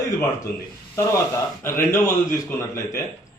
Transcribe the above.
ఇది పడుతుంది. తర్వాత రెండో మందు తీసుకున్నట్లయితే